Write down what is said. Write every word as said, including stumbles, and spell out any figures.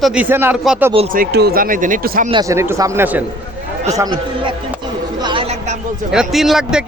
তো দিছেন আর কত বলছে একটু জানাই দেন। একটু সামনে আসেন, একটু সামনে আসেন, একটু সামনে। এটা তিন লাখ দিয়ে।